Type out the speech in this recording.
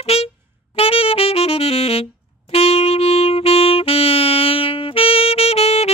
(no speech)